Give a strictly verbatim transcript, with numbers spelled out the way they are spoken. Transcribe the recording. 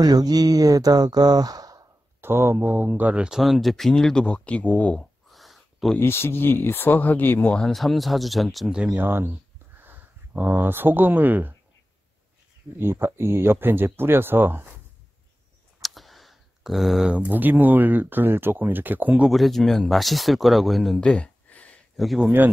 여기에다가 더 뭔가를, 저는 이제 비닐도 벗기고 또 이 시기 수확하기 뭐 한 삼, 사 주 전쯤 되면 어, 소금을 이, 이 옆에 이제 뿌려서 그 무기물을 조금 이렇게 공급을 해주면 맛있을 거라고 했는데, 여기 보면.